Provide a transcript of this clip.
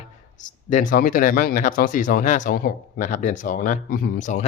เด่น 2 มีตัวไหนบ้างนะครับ 2 4 2 5 2 6นะครับเด่น2นะ2